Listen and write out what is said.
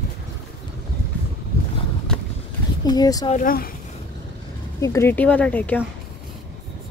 ये सारा ये ग्रीटी वाला है क्या?